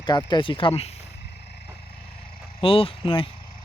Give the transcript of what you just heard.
ากาศใกล้สิค่ำ โอ้ เมื่อย